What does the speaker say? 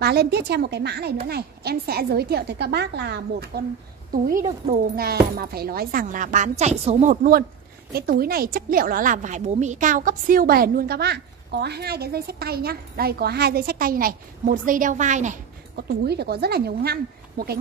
Và lên tiếp cho em một cái mã này nữa này, em sẽ giới thiệu tới các bác là một con túi đựng đồ nghề mà phải nói rằng là bán chạy số 1 luôn. Cái túi này chất liệu nó là vải bố Mỹ cao cấp siêu bền luôn các bác. Có hai cái dây xách tay nhá. Đây có hai dây xách tay này, một dây đeo vai này. Có túi thì có rất là nhiều ngăn. Một cái.